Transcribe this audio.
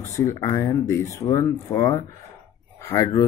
Ion, this one for hydrogen.